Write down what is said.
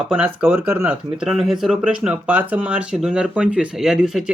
आपण आज कव्हर करणार आहोत. मित्रांनो, हे सर्व प्रश्न 5 मार्च 2025 या दिवसाचे.